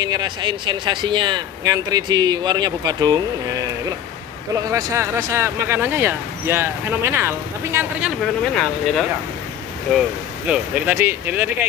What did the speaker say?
Ngerasain sensasinya ngantri di warungnya Bu Badung. Nah, kalau rasa makanannya ya fenomenal, tapi ngantrinya lebih fenomenal, gitu. Ya. Tuh, loh, dari tadi kayak.